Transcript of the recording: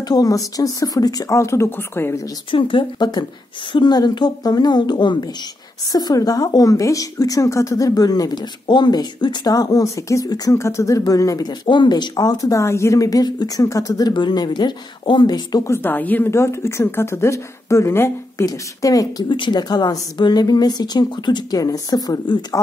Olması için 0, 3, 6, 9 koyabiliriz. Çünkü bakın şunların toplamı ne oldu? 15. 0 daha 15, 3'ün katıdır bölünebilir. 15, 3 daha 18, 3'ün katıdır bölünebilir. 15, 6 daha 21, 3'ün katıdır bölünebilir. 15, 9 daha 24, 3'ün katıdır bölünebilir. Demek ki 3 ile kalansız bölünebilmesi için kutucuk yerine 0, 3,